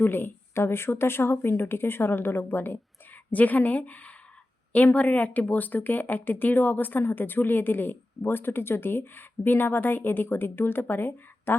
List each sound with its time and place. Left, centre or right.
0.0 s speech: left